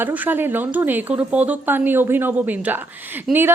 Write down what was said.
সালে লন্ডনে কোনো পদক পাননি অভিনব বিন্দ্রা।